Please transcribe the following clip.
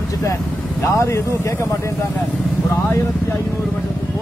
யாரும் எதுவும் கேட்க மாட்டேன்றாங்க. ஒரு 1500 வருஷத்துக்கு.